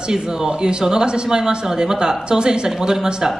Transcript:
シーズンを優勝を逃してしまいましたので、また挑戦者に戻りました。